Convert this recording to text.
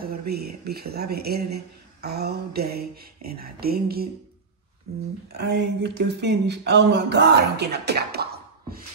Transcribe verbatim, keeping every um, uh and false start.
To go to bed because I've been editing all day and I didn't get, I ain't get to finish. Oh my God, I'm getting a pimple.